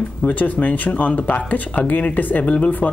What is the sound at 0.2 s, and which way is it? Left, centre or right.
Speech, left.